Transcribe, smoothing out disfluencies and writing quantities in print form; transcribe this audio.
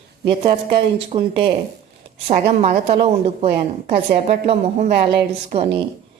వితర్కరించుకుంటే సగం మగతలో ఉండిపోయాను. కాసేపట్లో మొహం వేలాడేసుకొని.